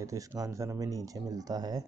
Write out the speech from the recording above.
तो इसका आंसर हमें नीचे मिलता है।